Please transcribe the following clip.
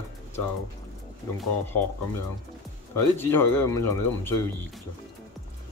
就用個殼咁樣。同埋啲紫菜基本上你都唔需要醃嘅。